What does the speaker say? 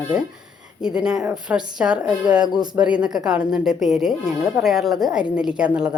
ഇതിനെ fresh star gooseberry എന്നൊക്കെ കാണുന്നുണ്ട് പേര്. ഞങ്ങൾ പറയാറുള്ളത് അരിനെല്ലിക്ക എന്നുള്ളതാണ്.